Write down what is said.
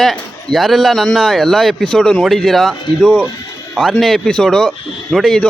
ಯಾರೆಲ್ಲ ನನ್ನ ಎಲ್ಲ ಎಪಿಸೋಡು ನೋಡಿದ್ದೀರಾ, ಇದು 6ನೇ ಎಪಿಸೋಡು ನೋಡಿ. ಇದು.